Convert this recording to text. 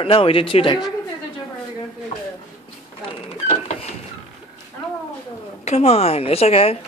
No, we did two decks. Are we walking through the gym or are we going through the balcony? I don't want to go. Come on, it's okay.